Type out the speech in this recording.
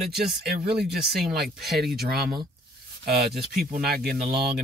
It really just seemed like petty drama. Just people not getting along. And